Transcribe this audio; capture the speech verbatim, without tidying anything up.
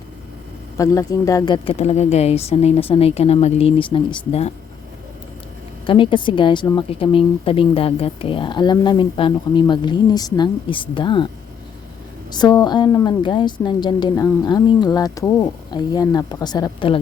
Paglaking dagat ka talaga guys, sanay na sanay ka na maglinis ng isda. Kami kasi guys, lumaki kaming tabing dagat kaya alam namin paano kami maglinis ng isda. So, ayan naman guys, nandyan din ang aming lato. Ayan, napakasarap talaga.